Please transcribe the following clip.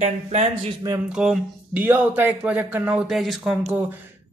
And plans, जिसमें हमको दिया होता है एक प्रोजेक्ट करना होता है जिसको हमको।